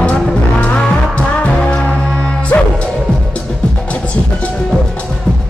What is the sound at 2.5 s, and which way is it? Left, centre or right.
Music, left.